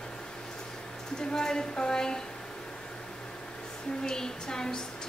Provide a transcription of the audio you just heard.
Divided by 3 times